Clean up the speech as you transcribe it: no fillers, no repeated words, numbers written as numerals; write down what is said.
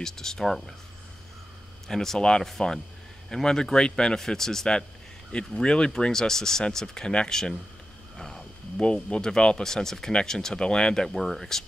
To start with. And it's a lot of fun. And one of the great benefits is that it really brings us a sense of connection. We'll develop a sense of connection to the land that we're